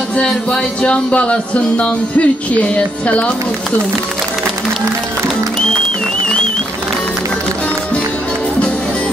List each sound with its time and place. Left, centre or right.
0.2 s speech: centre
0.8 s speech: left